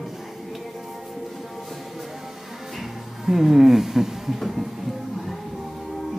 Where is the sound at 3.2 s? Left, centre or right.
Centre.